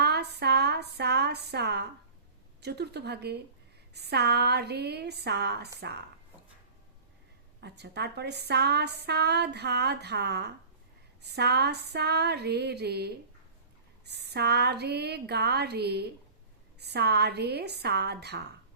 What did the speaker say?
সা সা সা, চতুর্থ ভাগে সা রে সা সা। আচ্ছা, তারপরে সা সা ধা ধা, সা সা রে রে, সা রে গা রে, সা রে সা ধা।